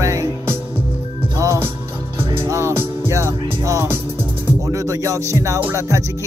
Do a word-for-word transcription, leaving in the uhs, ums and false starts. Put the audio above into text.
Rain. 어, 어, yeah, 어. 오늘도 역시나 올라타지.